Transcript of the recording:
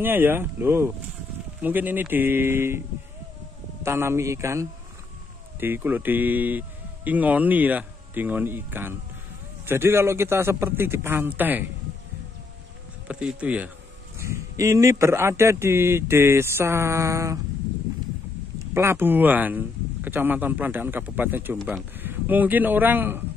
Ya, loh. Mungkin ini ditanami ikan, di ingoni lah, diingoni ikan. Jadi kalau kita seperti di pantai, seperti itu ya. Ini berada di Desa Pelabuhan, Kecamatan Plandaan, Kabupaten Jombang. Mungkin orang